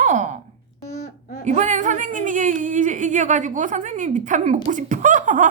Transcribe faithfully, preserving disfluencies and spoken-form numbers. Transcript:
이번에는 선생님이 이게- 이겨가지고 선생님 비타민 먹고 싶어.